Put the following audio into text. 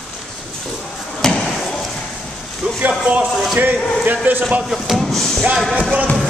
Look your posture, okay? Pay attention about your posture. Guys, let's go.